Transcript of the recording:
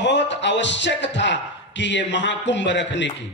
बहुत आवश्यक था कि ये महाकुंभ रखने की।